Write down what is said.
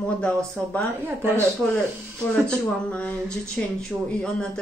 Młoda osoba. Ja też. Poleciłam dziecięciu i ona też.